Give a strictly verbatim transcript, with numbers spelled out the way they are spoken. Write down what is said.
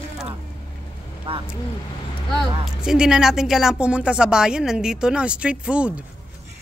Kasi hindi na natin kailangan pumunta sa bayan. Nandito na, street food.